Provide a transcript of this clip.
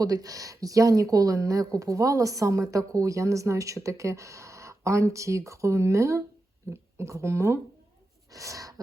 Я ніколи не купувала саме таку, я не знаю, що таке anti-grume. Grume.